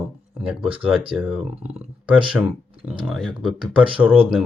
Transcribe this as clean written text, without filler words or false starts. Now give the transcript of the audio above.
Як би сказати, першим, якби першородним.